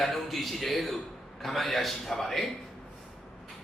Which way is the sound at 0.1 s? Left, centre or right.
Centre.